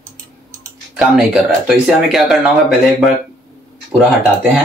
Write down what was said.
काम नहीं कर रहा है। तो इसे हमें क्या करना होगा, पहले एक बार पूरा हटाते हैं।